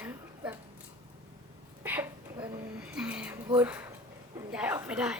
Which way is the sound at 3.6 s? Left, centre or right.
Centre.